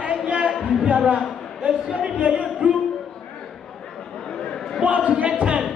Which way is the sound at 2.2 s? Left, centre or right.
Right.